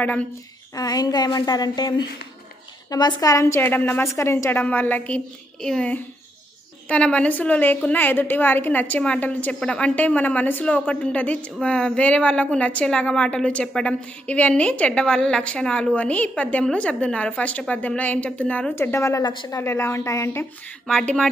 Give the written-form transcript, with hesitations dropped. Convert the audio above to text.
ఇంకా ఏమంటారంటే నమస్కారం చేయడం, నమస్కరించడం వాళ్ళకి, తన మనసులో లేకున్నా ఎదుటి వారికి నచ్చే మాటలు చెప్పడం. అంటే మన మనసులో ఒకటి ఉంటుంది, వేరే వాళ్ళకు నచ్చేలాగా మాటలు చెప్పడం. ఇవన్నీ చెడ్డ వాళ్ళ లక్షణాలు అని ఈ పద్యంలో చెప్తున్నారు. ఫస్ట్ పద్యంలో ఏం చెప్తున్నారు? చెడ్డ వాళ్ళ లక్షణాలు ఎలా ఉంటాయంటే మాటి మాటి.